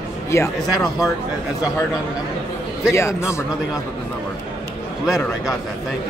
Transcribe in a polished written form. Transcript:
Yeah. Is that a heart? Is a heart on that? Think of the number, nothing else but the number. Letter, I got that. Thank you.